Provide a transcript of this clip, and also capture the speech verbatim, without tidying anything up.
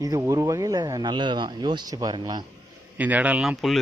இது ஒரு வகையில் நல்லது தான். யோசிச்சு பாருங்களேன், இந்த இடம்லாம் புல்.